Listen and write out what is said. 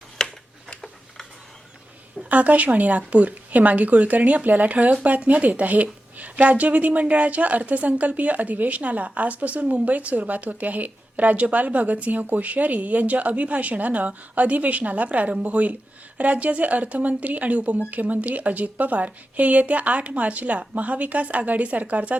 आकाशवाणी नागपूर. हेमांगी कुलकर्णी आपल्याला ठळक बातम्या देत आहे. राज्य विधिमंडळाच्या अर्थसंकल्पीय अधिवेशनाला आजपासून मुंबईत सुरुवात होते आहे. राज्यपाल भगतसिंह कोश्यारी यांच्या अभिभाषणानं अधिवेशनाला प्रारंभ होईल. राज्याचे अर्थमंत्री आणि उपमुख्यमंत्री अजित पवार हे येत्या 8 मार्चला महाविकास आघाडी सरकारचा.